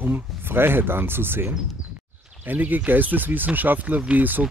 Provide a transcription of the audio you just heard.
Um Freiheit anzusehen. Einige Geisteswissenschaftler wie